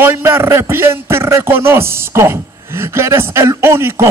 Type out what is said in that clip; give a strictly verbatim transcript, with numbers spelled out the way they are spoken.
Hoy me arrepiento y reconozco que eres el único.